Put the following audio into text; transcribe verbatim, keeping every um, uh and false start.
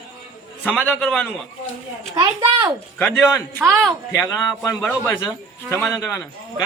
સમાધાન કરવાનું હોય. કઈ દઉં. કરી દો ને. હાવ. ઠેકણા પણ બરોબર છે, સમાધાન કરવાના.